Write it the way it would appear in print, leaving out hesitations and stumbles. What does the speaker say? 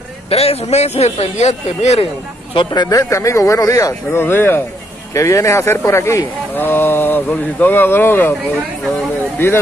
3 meses el pendiente, miren. Sorprendente, amigo, buenos días. Buenos días. ¿Qué vienes a hacer por aquí? A solicitar una droga. Vine.